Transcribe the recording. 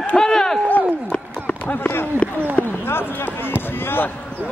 Хорош!